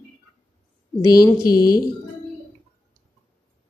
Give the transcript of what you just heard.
दीन की।